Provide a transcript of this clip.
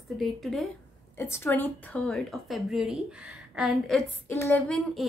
The date today? It's 23rd of February and it's 11